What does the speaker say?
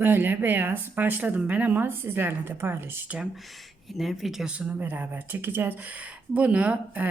Böyle beyaz başladım ben ama sizlerle de paylaşacağım. Yine videosunu beraber çekeceğiz. Bunu.